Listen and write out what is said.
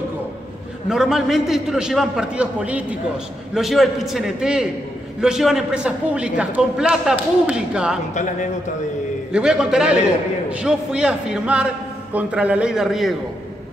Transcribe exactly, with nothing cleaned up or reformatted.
Normalmente esto lo llevan partidos políticos, lo lleva el P I T C N T, lo llevan empresas públicas, con plata pública. Contá la anécdota de... Les voy a contar algo. Yo fui a firmar contra la ley de riego.